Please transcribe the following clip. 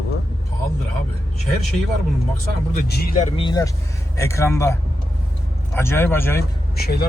Pahalıdır abi. Her şeyi var bunun. Baksana burada G'ler, M'ler ekranda. Acayip acayip şeyler.